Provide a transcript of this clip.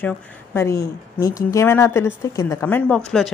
మరి మీకు ఇంకేమైనా తెలిస్తే కింద కమెంట్ బాక్స్లో.